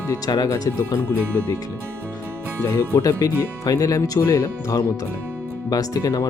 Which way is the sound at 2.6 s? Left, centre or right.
Left.